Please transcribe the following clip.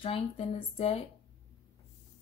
Strength in this deck.